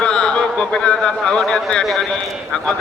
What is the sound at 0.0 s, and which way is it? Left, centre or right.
A man's voice, centre.